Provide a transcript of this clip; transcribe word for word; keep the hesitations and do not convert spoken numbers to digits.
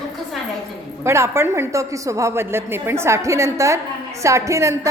दुःख सांगायचं नाही. पण आपण म्हणतो की स्वभाव बदलत नाही, पण साठी नंतर साठी नंतर.